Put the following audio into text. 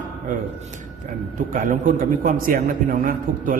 ทุกการลงทุนก็มีความเสี่ยงนะพี่น้องนะทุกตัว